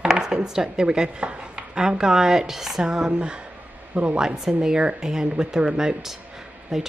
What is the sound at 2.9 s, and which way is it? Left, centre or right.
Speech, right.